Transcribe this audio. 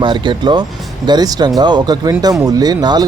మార్కెట్లో గరిష్టంగా ఒక క్వింటం ఉల్లి 4.